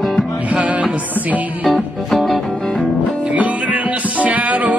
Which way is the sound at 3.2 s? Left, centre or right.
Right.